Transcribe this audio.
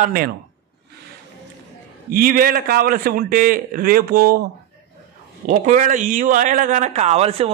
నేను. ఈవేళ కావలసి ఉంటే రేపు, ఒకవేళ ఈ వేళ కనుక కావలసి.